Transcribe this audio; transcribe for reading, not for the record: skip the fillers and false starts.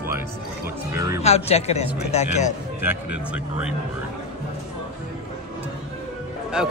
Slice. It looks very rich. How decadent could that get? Decadent's a great word.